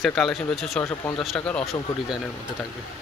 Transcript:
Collection রয়েছে 650 টাকার, অসংখ্য ডিজাইনের মধ্যে থাকবে।